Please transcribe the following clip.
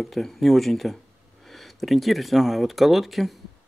Как-то не очень-то ориентируюсь. Ага, вот колодки.